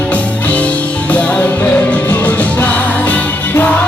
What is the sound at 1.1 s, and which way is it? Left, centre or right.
Music, left.